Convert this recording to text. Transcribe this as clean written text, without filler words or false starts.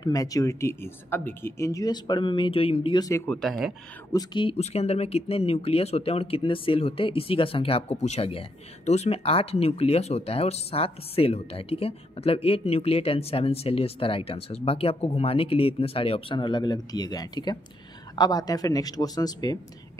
Maturity is. अब देखिए angiosperm में जो एम्ब्रियो सेक होता है उसके अंदर में कितने न्यूक्लियस होते हैं और कितने सेल होते हैं, इसी का संख्या आपको पूछा गया है। तो उसमें 8 न्यूक्लियस होता है और 7 सेल होता है, ठीक है, मतलब 8 nucleate and 7 cell is the right answer. बाकी आपको घुमाने के लिए इतने सारे ऑप्शन अलग अलग दिए गए हैं, ठीक है। अब आते हैं फिर नेक्स्ट क्वेश्चन पे।